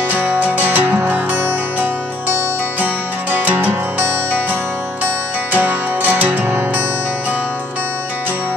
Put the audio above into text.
(no speech)